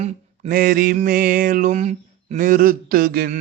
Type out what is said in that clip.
நெறிமேலும் நிறுத்துகின்ற.